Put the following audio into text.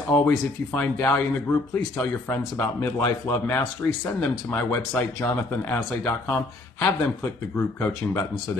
Always, if you find value in the group, please tell your friends about Midlife Love Mastery. Send them to my website, jonathanasley.com. Have them click the group coaching button so